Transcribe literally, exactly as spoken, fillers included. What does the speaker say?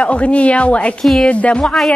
أغنية وأكيد معايدة.